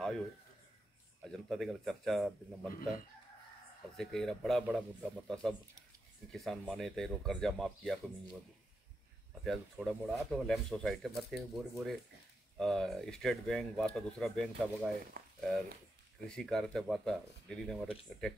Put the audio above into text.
आयो। जनता ते गल चर्चा दिन मंता। असे कईरा बड़ा बड़ा मुद्दा मत्ता, सब किसान माने ते रो कर्जा माफ किया को मिंजवदु। मते अदु थोड़ा मोड़ा तो लैम्प सोसाइटी मते बोरे बोरे स्टेट बैंक वाता, दूसरा बैंक ता बगाए, कृषि कार्य ते वाता, दिल्ली ने वाता।